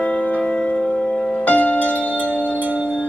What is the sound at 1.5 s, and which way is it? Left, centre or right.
Music, left.